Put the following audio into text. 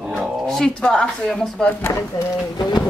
Shit vad, alltså jag måste bara öppna lite. Det går ju.